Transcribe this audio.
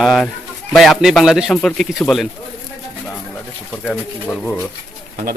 আর ভাই, আপনি বাংলাদেশ সম্পর্কে কিছু বলেন। বাংলাদেশ সম্পর্কে আমি কি বলবো? বাংলাদেশ।